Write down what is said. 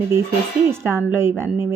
తీసేసి స్టాండ్లో ఇవన్నీ.